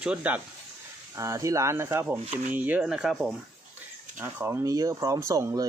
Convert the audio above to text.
ชุดดัก ที่ร้านนะครับผมจะมีเยอะนะครับผม ของมีเยอะพร้อมส่งเลย